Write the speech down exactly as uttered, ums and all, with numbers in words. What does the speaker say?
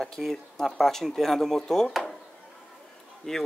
Aqui na parte interna do motor. E o